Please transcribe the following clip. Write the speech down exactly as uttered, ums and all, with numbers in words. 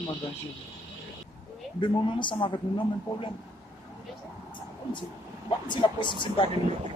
Danjere. Mais moi-même, ensemble avec nous, non, même problème. On dit, on dit la possible si pas nimewo.